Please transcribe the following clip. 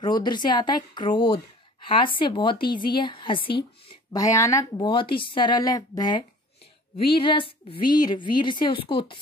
रौद्र से आता है क्रोध। हास्य बहुत इजी है, हंसी। भयानक बहुत ही सरल है, भय। वीर रस, वीर, वीर से उसको।